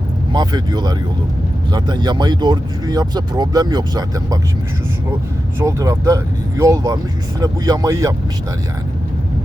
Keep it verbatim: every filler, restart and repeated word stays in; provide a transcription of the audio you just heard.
Mahvediyorlar yolu. Zaten yamayı doğru düzgün yapsa problem yok zaten. Bak şimdi şu sol, sol tarafta yol varmış. Üstüne bu yamayı yapmışlar yani.